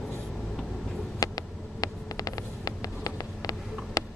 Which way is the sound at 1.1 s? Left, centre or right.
Left.